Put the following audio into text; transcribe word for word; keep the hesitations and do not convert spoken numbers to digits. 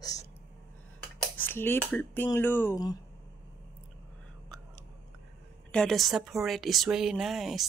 Sleeping room. The, the separate is very nice.